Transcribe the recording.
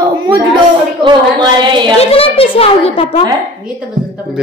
मोजड़ो। ओ हमारे यार। कितने पीसे आओगे पापा? हैं? ये तो वजन तो।